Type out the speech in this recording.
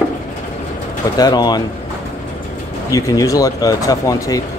Put that on. You can use a Teflon tape.